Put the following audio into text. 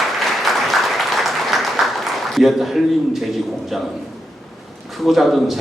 옛 한림제지 공장은 크고 작은